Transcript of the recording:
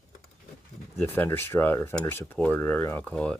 The fender strut or fender support, or whatever you want to call it.